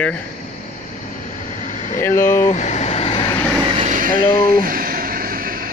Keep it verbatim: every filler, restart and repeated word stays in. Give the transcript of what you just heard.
Hello. Hello.